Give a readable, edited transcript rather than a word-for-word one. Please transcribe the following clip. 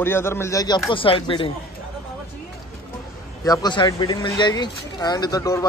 और ये इधर मिल जाएगी आपको साइड बीडिंग, ये आपको साइड बीडिंग मिल जाएगी। एंड इधर डोर।